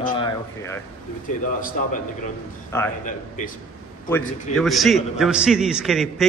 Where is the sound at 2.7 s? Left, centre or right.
Centre.